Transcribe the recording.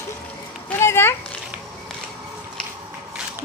তোরা দেখ।